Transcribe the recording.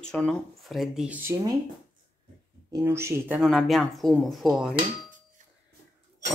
Sono freddissimi in uscita, non abbiamo fumo fuori.